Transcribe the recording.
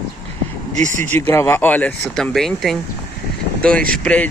Decidi gravar. Olha, essa também tem dois prédios.